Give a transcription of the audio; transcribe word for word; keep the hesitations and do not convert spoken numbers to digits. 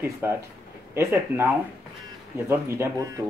Is that as at now, he has not been able to.